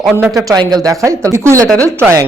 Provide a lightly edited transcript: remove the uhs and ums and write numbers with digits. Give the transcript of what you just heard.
অন্য একটা ট্রায়াঙ্গেল দেখাই, তাহলে ইকুইল্যাটারাল ট্রায়াঙ্গেল।